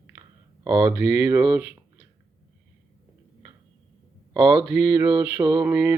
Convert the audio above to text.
অধীর অধীর Samir.